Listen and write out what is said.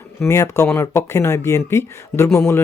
মেয়াদ কমানোর পক্ষে নয় বিএনপি, দ্রব্যমূল্য।